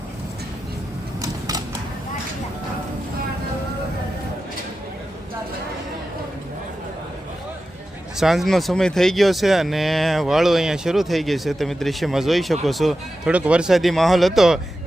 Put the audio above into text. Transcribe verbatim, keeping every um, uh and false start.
સાંજનો સમય થઈ ગયો છે અને વાળો અહીંયા શરૂ થઈ ગઈ છે. તમે દૃશ્યમાં જોઈ શકો છો. થોડોક વરસાદી માહોલ હતો.